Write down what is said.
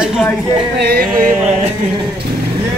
Bye bye.